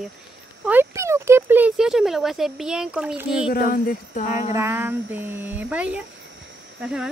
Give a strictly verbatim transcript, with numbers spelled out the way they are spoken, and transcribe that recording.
Ay, pero qué precioso, me lo voy a hacer bien comidito. Qué grande está. Está grande. Vaya.